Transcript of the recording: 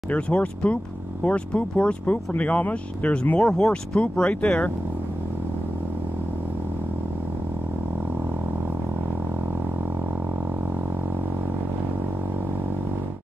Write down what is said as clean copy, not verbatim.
There's horse poop, horse poop, horse poop from the Amish. There's more horse poop right there.